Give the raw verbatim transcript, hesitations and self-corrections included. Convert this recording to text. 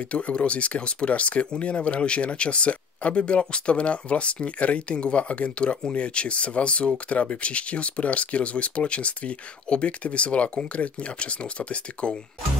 Euroasijské hospodářské unie navrhl, že je na čase, aby byla ustavena vlastní ratingová agentura Unie či svazu, která by příští hospodářský rozvoj společenství objektivizovala konkrétní a přesnou statistikou.